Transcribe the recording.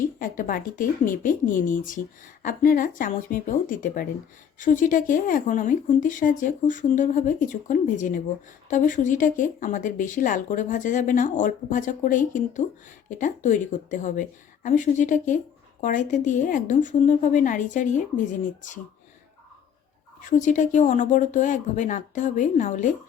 একটা বাটিতে মেপে নিয়ে নিয়েছি, আপনারা চামচ মেপেও দিতে পারেন। সুজিটাকে এখন আমি খুন্তির সাহায্যে খুব সুন্দরভাবে কিছুক্ষণ ভেজে নেব। তবে সুজিটাকে আমাদের বেশি লাল করে ভাজা যাবে না, অল্প ভাজা করেই কিন্তু এটা তৈরি করতে হবে। আমি সুজিটাকে কড়াইতে দিয়ে একদম সুন্দরভাবে নাড়িয়ে চাড়িয়ে ভেজে নিচ্ছি। সুজিটাকে অনবরত একভাবে নাড়তে হবে, নাহলে